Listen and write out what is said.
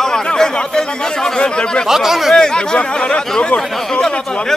თქვენ აპელირებთ ბატონებო, როგორც.